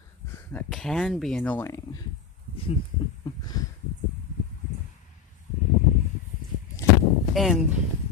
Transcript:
That can be annoying. And